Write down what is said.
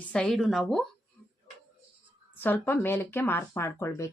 Side ನಾವು ಸ್ವಲ್ಪ ಮೇಲಕ್ಕೆ ಮಾರ್ಕ್ ಮಾಡ್ಕೊಳ್ಬೇಕು.